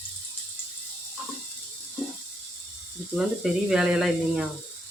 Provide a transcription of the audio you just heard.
இதுக்கு வந்து பெரிய வேலையெல்லாம் இல்லைங்க.